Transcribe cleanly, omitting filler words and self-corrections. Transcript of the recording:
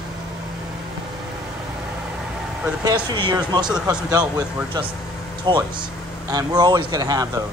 For the past few years, most of the cars we dealt with were just toys, and we're always going to have those.